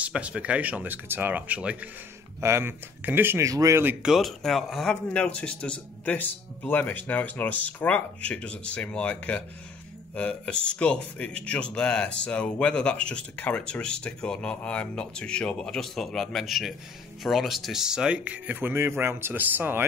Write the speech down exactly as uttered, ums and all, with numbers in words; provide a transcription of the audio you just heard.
Specification on this guitar actually. Um, condition is really good. Now I have noticed there's this blemish. Now it's not a scratch, it doesn't seem like a, a, a scuff, it's just there. So whether that's just a characteristic or not, I'm not too sure, but I just thought that I'd mention it for honesty's sake. If we move round to the side,